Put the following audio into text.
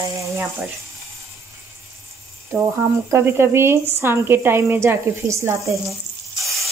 है यहाँ पर। तो हम कभी कभी शाम के टाइम में जाके फिश लाते हैं।